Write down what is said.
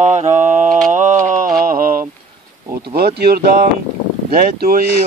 Отвъд Йордан, дето и